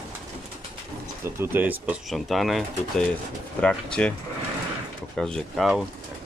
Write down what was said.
To tutaj jest posprzątane, tutaj jest w trakcie. Pokażę kał.